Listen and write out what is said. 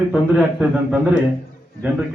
ತೊಂದರೆ ಆಗ್ತಾ ಇದೆ ಅಂತಂದ್ರೆ ಜನರಿಗೆ.